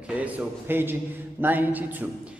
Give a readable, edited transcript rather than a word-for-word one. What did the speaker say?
Okay, so page 92.